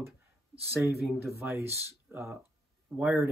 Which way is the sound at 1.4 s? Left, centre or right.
Right.